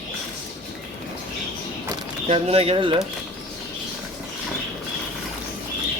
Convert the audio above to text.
Kendine gelirler.